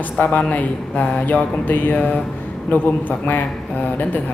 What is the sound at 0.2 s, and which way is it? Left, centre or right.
A man's voice, left.